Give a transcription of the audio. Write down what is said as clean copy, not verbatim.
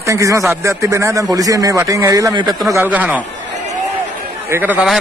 පැත්තෙන් කිසිම සද්දයක් තිබ්බේ නෑ. දැන් පොලිසිය මේ වටෙන් ඇවිල්ලා මේ පැත්තට ගල් ගහනවා. ඒකට තරහ.